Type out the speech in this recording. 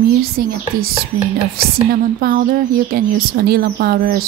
I'm using a teaspoon of cinnamon powder. You can use vanilla powder as